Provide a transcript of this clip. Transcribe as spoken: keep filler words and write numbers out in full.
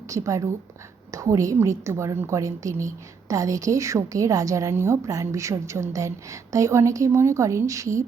ক্ষিপারূপ ধরে মৃত্যুবরণ করেন তিনি। তা দেখে শোকে রাজারানীও প্রাণ বিসর্জন দেন। তাই অনেকেই মনে করেন শিব।